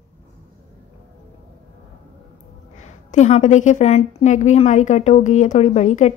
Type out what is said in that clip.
तो यहाँ पे देखिए फ्रंट नेक भी हमारी कट हो गई है, थोड़ी बड़ी कट।